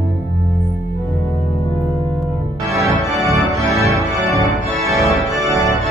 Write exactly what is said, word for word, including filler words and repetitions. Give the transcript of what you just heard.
(no speech)